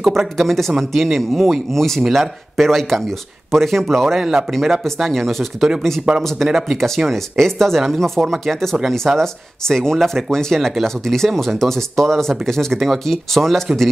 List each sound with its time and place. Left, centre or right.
0.0 s speech: centre
4.2 s speech: centre
4.5 s speech: centre
6.1 s speech: right
6.4 s speech: centre
7.1 s speech: centre